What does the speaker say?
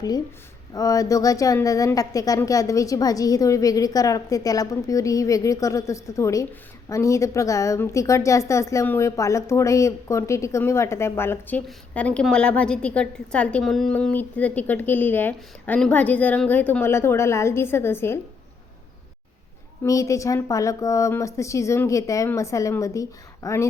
आपली दोघांच्या अंदाजाने टाकते, कारण की अदवाईची भाजी ही थोडी वेगळी करावी लागते, त्याला पण प्युरी ही वेगळी करत असतो थोडी. आणि ही तर तिखट जास्त असल्यामुळे पालक थोडं ही क्वांटिटी कमी वाटत आहे पालकची, कारण की मला भाजी तिखट चालते म्हणून मग मी तिथं तिखट केलेली आहे. आणि भाजीचा रंग हे तुम्हाला थोडा लाल दिसत असेल. मी इथे छान पालक मस्त शिजवून घेत आहे मसाल्यामध्ये. आणि.